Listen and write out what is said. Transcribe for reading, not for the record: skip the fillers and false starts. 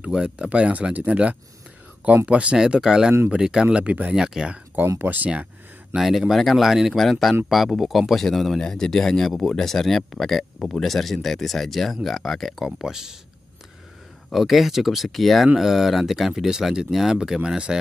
Kedua, apa yang selanjutnya adalah komposnya itu kalian berikan lebih banyak ya komposnya. Nah, ini kemarin kan lahan ini kemarin tanpa pupuk kompos ya teman-teman ya. Jadi hanya pupuk dasarnya pakai pupuk dasar sintetis saja, nggak pakai kompos. Oke, cukup sekian. Nantikan video selanjutnya bagaimana saya